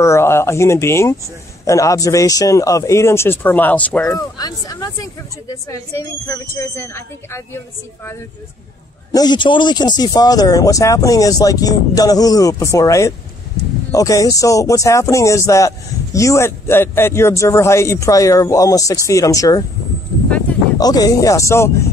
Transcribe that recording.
A human being, an observation of 8 inches per mile squared. Oh, I'm not saying curvature this way. I'm saying curvatures, and I think I'd be able to see farther if it was. No, you totally can see farther. And what's happening is, like, you've done a hula hoop before, right? Okay, so what's happening is that you, at your observer height, you probably are almost 6 feet, I'm sure. 5'10", yeah. Okay, yeah, so